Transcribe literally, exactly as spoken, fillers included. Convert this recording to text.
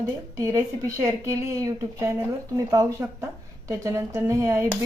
ती recipe share केली आहे यूट्यूब चॅनलवर, तुम्ही पाहू शकता. त्याच्यानंतर हे आहे.